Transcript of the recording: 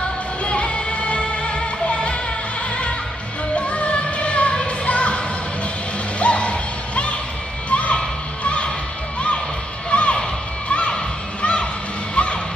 Yeah.